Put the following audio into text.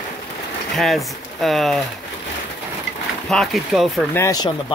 Has a pocket gopher mesh on the